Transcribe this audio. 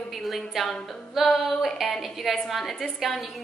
Will be linked down below, and if you guys want a discount, you can